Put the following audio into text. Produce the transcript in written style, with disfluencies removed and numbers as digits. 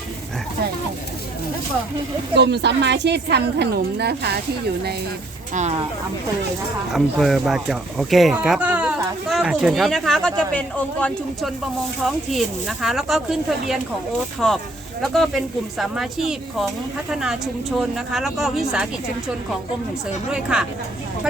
กลุ่มสัมมาชีพทำขนมนะคะที่อยู่ใน อำเภอนะคะ อำเภอบาเจาะโอเคครับ ก็กลุ่ม เชิญครับ นี้นะคะก็จะเป็นองค์กรชุมชนประมงท้องถิ่นนะคะ แล้วก็ขึ้นทะเบียนของโอท็อปแล้วก็เป็นกลุ่มสัมมาชีพของพัฒนาชุมชนนะคะ แล้วก็วิสาหกิจชุมชนของกรมส่งเสริมด้วยค่ะ